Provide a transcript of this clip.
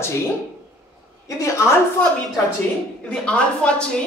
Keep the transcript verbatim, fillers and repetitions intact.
Chain. In the alpha beta chain, in the alpha chain.